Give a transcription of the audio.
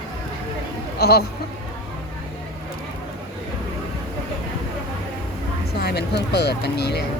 อ๋อ ใช่ มันเพิ่งเปิดวันนี้เลย